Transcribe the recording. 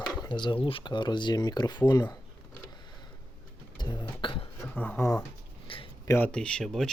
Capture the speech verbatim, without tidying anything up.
Не заглушка, а роз'єм мікрофона. Так, ага. П'ятий ще, бачите?